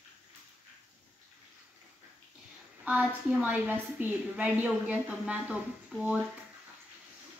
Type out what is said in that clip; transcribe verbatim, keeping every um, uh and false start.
आज की हमारी रेसिपी रेडी हो गया। तो मैं तो बहुत।